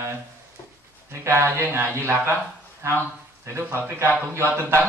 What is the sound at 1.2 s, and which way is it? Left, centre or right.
Speech, right.